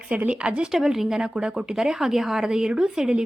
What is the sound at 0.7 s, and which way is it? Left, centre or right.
A woman's voice, centre.